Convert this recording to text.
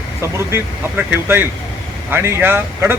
समृद्धी आपलं ठेवता येईल आणि ह्या कडक.